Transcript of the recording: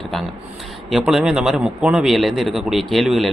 இருக்காங்க. எப்பொழுதுமே இந்த மாதிரி முக்கோணவியலேருந்து இருக்கக்கூடிய கேள்விகள்.